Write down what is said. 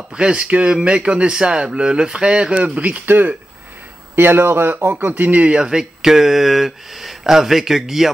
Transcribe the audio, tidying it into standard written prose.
Presque méconnaissable, le frère Briqueteux. Et alors, on continue avec Guy.